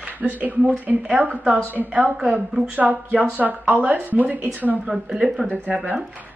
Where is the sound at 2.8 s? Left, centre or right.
Right.